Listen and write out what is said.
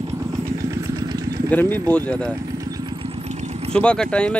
गर्मी बहुत ज़्यादा है, सुबह का टाइम है।